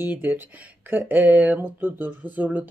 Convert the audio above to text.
İyidir, mutludur, huzurludur.